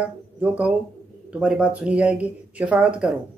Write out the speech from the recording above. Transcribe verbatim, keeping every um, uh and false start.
जो कहो तुम्हारी बात सुनी जाएगी। शफाअत करो।